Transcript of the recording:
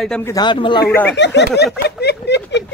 Item के झांट में लाउड़ा।